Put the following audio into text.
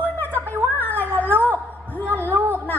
แม่จะไปว่าอะไรล่ะลูก เพื่อนลูกน่ะ